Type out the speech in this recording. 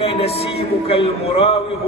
نسيمك المراوغ.